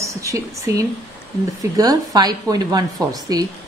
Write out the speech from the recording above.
Seen in the figure 5.14. See,